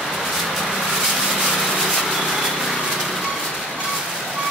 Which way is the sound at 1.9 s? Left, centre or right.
Centre.